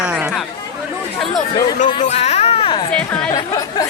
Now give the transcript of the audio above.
ครับ ลูกฉันหลบ ลูกลูกลูกอ่า Say hi.